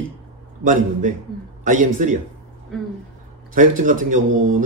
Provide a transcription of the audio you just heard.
만 있는데 IM3야. 자격증 같은 경우는.